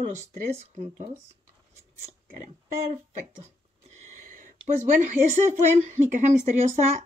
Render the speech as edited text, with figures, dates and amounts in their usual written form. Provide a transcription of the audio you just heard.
Los tres juntos quedan perfectos. Pues bueno, esa fue mi caja misteriosa.